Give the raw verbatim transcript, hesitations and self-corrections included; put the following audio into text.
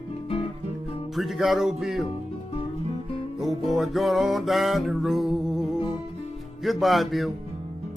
Preacher got old Bill. Old boy going on down the road. Goodbye, Bill.